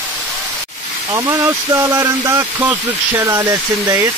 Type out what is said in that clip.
Amanos Dağları'nda Kozluk Şelalesi'ndeyiz.